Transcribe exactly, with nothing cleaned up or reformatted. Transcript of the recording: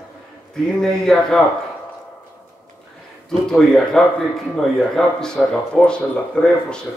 Τι είναι η αγάπη; Τούτο η αγάπη, εκείνο η αγάπη, σ' αγαπώ, σε λατρεύω, σε